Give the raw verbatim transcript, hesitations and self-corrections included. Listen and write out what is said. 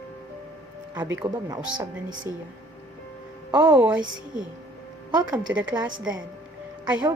Abi ko bag nausab na ni siya. Oh, I see. Welcome to the class then. I hope.